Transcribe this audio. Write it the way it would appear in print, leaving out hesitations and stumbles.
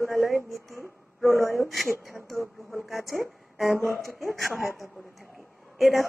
মন্ত্রণালয়ের নীতি প্রণয়ন, সিদ্ধান্ত গ্রহণ কাজে মন্ত্রীকে সহায়তা করে থাকে। এরা।